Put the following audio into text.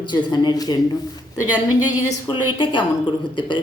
দুর্যোধনের জন্য। তো জন্মেঞ্জয় জিজ্ঞেস করলো, এটা কেমন করে হতে পারে?